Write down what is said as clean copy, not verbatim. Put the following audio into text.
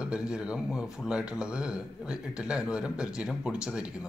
പെരുംജീരകം ഫുള്ളായിട്ടുള്ളത് ഇട്ടില്ല, അതിന് പകരം പെരുംജീരകം പൊടിച്ചതായിരിക്കുന്നത്.